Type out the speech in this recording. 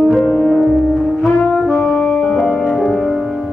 (no speech)